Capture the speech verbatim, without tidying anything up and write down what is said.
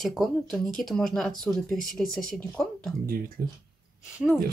Комнату. Никиту можно отсюда переселить в соседнюю комнату. девять лет. Ну, Я.